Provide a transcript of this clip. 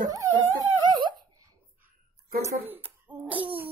कर कर कर।